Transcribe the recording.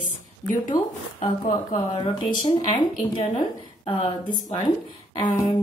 Due to rotation and internal this one. And.